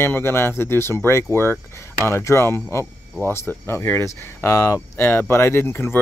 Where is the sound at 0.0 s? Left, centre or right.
Left.